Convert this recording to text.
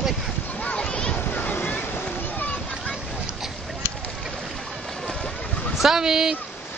Sammy!